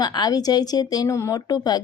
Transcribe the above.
આવી જાય છે. તેનું મોટું ભાગ.